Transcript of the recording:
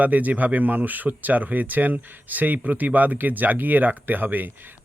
যেভাবে মানুষ সোচ্চার হয়েছেন, সেই প্রতিবাদকে জাগিয়ে রাখতে হবে।